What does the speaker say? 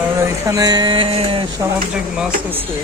আর এখানে সামুদ্রিক মাছ আছে।